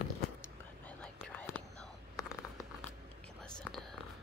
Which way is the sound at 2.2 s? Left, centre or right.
Left.